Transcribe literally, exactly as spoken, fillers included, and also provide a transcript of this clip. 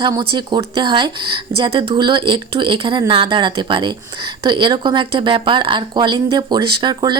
মোছামুছি করতে হয় যাতে ধুলো একটু এখানে না দাঁড়াতে পারে। তো এরকম একটা ব্যাপার। আর কলিন দিয়ে পরিষ্কার করলে।